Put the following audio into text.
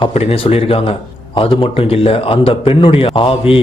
அப்படின்னு சொல்லியிருக்காங்க. அது மட்டும் இல்ல, அந்த பெண்ணுடைய ஆவி